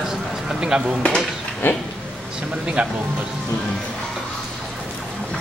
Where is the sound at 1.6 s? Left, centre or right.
Left.